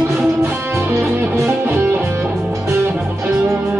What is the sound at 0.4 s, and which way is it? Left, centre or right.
Guitar, right.